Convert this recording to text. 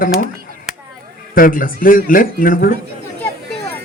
Third class. లే లే, నిలబడు.